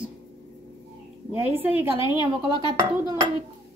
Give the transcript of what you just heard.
E é isso aí, galerinha. Vou colocar tudo no